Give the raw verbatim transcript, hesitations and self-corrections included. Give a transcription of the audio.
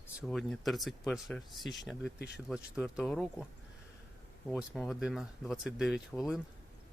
Сьогодні тридцять перше січня дві тисячі двадцять четвертого року, восьма година двадцять дев'ять хвилин.